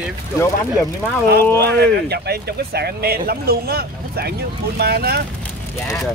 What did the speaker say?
Vô bấm giùm đi má ơi. Anh gặp em trong khách sạn anh mê lắm luôn á, khách sạn như Pullman á. Dạ.